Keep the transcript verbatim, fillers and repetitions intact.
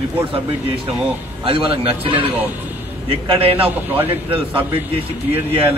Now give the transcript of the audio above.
Report submit చేసినామో అది వాళ్ళకి నచ్చలేదు కావచ్చు. ఎక్కడైనా ఒక ప్రాజెక్ట్ సబ్మిట్ చేసి క్లియర్ చేయాలి.